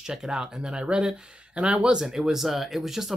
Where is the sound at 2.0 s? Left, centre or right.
Centre.